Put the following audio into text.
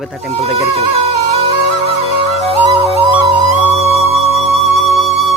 Temple దగ్గరికి వెళ్దాం.